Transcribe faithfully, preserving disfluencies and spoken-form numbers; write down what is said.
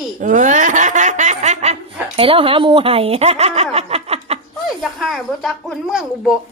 เออ ให้เราหาหมูให้ เฮ้ยจะให้บ่จักคนเมืองอุบล